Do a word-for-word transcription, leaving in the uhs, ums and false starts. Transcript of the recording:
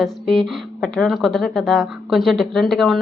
Recipe పెట్టడానికి కుదరదు కదా, కొంచెం డిఫరెంట్గా ఉన్న.